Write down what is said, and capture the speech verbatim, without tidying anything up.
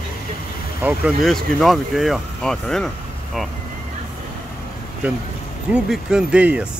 Ó o Candeias, que enorme que é aí, ó. Ó, tá vendo? Ó. Can... Clube Candeias.